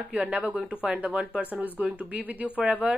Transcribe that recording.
You are never going to find the one person who is going to be with you forever.